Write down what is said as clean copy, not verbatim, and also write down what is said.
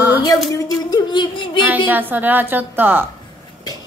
はい、じゃあそれはちょっと。